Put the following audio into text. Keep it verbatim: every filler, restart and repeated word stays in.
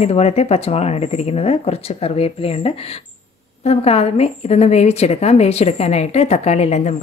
ഇതുപോലത്തെ പച്ചമുളകാണ് എടുത്തിരിക്കുന്നത്. കുറച്ച് കറിവേപ്പിലയുണ്ട്. അപ്പോൾ നമുക്ക് ആദ്യമേ ഇതൊന്ന് വേവിച്ചെടുക്കാം. വേവിച്ചെടുക്കാനായിട്ട് തക്കാളി എല്ലാം നമുക്ക്.